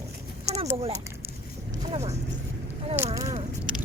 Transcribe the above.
하나 먹을래. 하나만. 하나만.